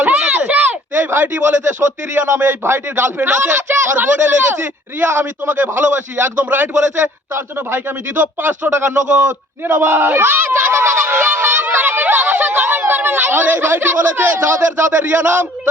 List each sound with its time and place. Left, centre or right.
0.0 s a sound: right
1.4 s a man's voice: right
2.1 s a man's voice: right
9.0 s a man's voice: right
9.7 s speech: right